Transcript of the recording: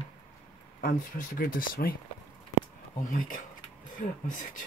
I'm supposed to go this way. Oh my god. I'm such